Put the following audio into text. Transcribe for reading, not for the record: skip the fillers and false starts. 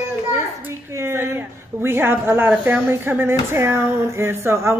This weekend, we have a lot of family coming in town, and so I